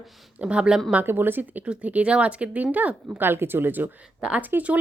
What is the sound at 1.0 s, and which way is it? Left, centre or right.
Speech, right.